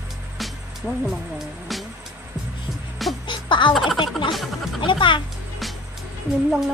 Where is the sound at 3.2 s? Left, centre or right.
Left.